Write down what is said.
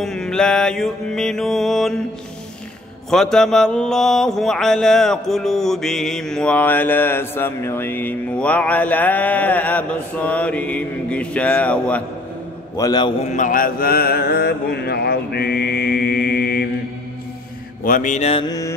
لا يؤمنون. ختم الله على قلوبهم وعلى سمعهم وعلى أبصارهم غشاوة ولهم عذاب عظيم. ومن.